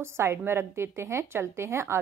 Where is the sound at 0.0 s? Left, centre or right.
Right.